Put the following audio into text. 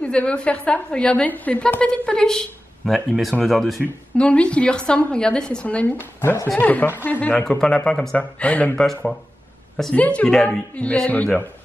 Vous avez offert ça, regardez, c'est plein de petites peluches. Ouais, il met son odeur dessus. Dont lui qui lui ressemble, regardez, c'est son ami. Ouais, c'est son copain. Il a un copain lapin comme ça. Non, il l'aime pas, je crois. Ah si, il est à lui, il met son odeur.